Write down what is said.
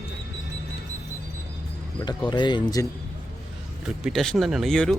ഇവിടെ കുറേ engine repetition തന്നെയാണ്. ഈ ഒരു